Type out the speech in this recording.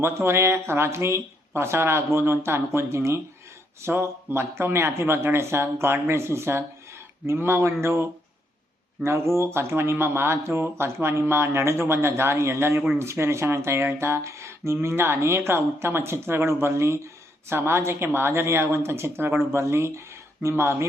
9:30 ರಾತ್ರಿ ಪ್ರಸಾರ ಆಗ್ಬೋದು ಅಂತ ಅಂದ್ಕೊತೀನಿ. ಸೊ ಮತ್ತೊಮ್ಮೆ happy birthday sir, God bless you sir. ನಿಮ್ಮ ಒಂದು ನಗು ಅಥವಾ ನಿಮ್ಮ ಮಾತು ಅಥವಾ ನಿಮ್ಮ ನಡೆದು ಬಂದ ದಾರಿ ಎಲ್ಲರಿಗೂ ಇನ್ಸ್ಪಿರೇಷನ್ ಅಂತ ಹೇಳ್ತಾ, ನಿಮ್ಮಿಂದ ಅನೇಕ ಉತ್ತಮ ಚಿತ್ರಗಳು ಬರಲಿ, ಸಮಾಜಕ್ಕೆ ಮಾದರಿಯಾಗುವಂಥ ಚಿತ್ರಗಳು ಬರಲಿ. ನಿಮ್ಮ.